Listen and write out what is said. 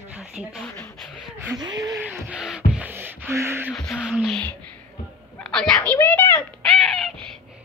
Oh no, we weird out. Ah!